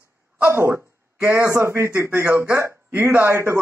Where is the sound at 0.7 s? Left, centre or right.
Right.